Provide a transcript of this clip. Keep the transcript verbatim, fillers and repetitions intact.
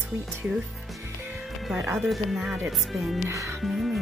Sweet tooth. But other than that, it's been mainly